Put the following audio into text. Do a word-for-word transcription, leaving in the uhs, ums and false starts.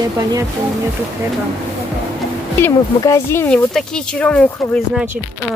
Понятно, нету хлеба. Или мы в магазине вот такие черемуховые, значит,